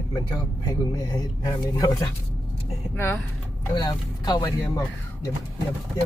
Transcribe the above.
มันชอบให้คุณแม่ให้ห้ามเล่นโทรศัพท์ เนอะ เวลาเข้ามาทีมันบอกอย่าอย่าอย่า